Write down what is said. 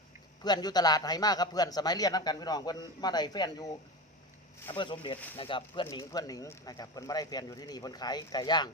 เพื่อนอยู่ตลาดไหมากครับเพื่อนสมัยเรียนน้ำกันพี่น้องเพื่อนมาได้แฟนอยู่ อำเภอสมเด็จนะครับเพื่อนหนิงเพื่อนหนิงนะครับเพื่อนมาได้แฟนอยู่ที่นี่เพื่อนขายไก่ย่าง